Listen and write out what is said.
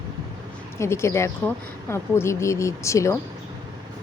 এদিকে দেখো প্রদীপ দিয়ে দিচ্ছিল।